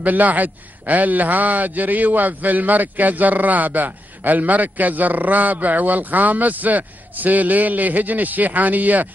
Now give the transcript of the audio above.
بن لاحج الهاجري. وفي المركز الرابع، المركز الرابع والخامس سيلين لهجن الشيحانية.